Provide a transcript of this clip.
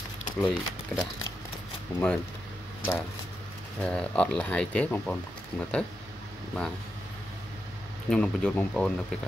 លុយក្រដាស10000បាទអត់លហើយទេបងប្អូនមើលទៅបាទខ្ញុំនឹងបញ្យល់បងប្អូននៅពេល។